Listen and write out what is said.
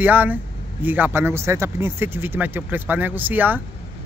Né? Ligar para negociar, tá pedindo 120, mas tem o preço para negociar.